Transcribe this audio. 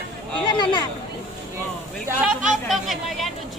Ilan na na? Shout out daw kay Mariano G.